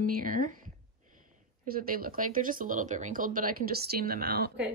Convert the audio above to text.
Mirror. Here's what they look like. They're just a little bit wrinkled, but I can just steam them out. Okay,